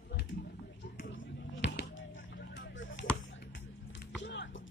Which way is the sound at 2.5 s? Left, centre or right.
Left.